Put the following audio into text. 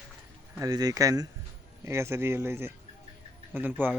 আর এই যে কাইন এই গাছের ইয়ে হলো, এই যে নতুন পোয়া।